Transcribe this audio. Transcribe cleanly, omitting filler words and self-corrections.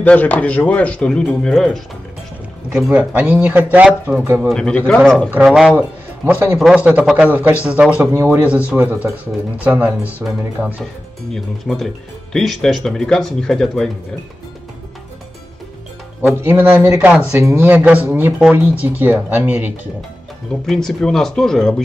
Даже переживают, что люди умирают, что ли? Что ли? Как бы они не хотят, как бы, вот это кровавый. Может, они просто это показывают в качестве того, чтобы не урезать свою, это, так сказать, национальность своих американцев. Не, ну смотри, ты считаешь, что американцы не хотят войны, да? Вот именно американцы, не политики Америки. Ну, в принципе, у нас тоже обычно.